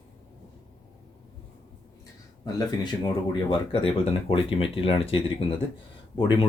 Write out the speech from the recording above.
നല്ല ഫിനിഷിങ്ങോട് കൂടിയ വർക്ക്, അതേപോലെ തന്നെ ക്വാളിറ്റി മെറ്റീരിയലാണ് ചെയ്തിരിക്കുന്നത്. ബോഡി.